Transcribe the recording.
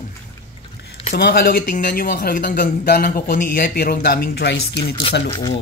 So mga kalugit, tingnan nyo mga kalugit, ang ganda ng kuko ni Iyay pero ang daming dry skin ito sa loob.